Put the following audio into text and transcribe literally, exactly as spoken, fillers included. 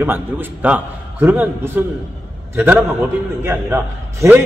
만들고 싶다. 그러면 무슨 대단한 방법이 있는 게 아니라 개.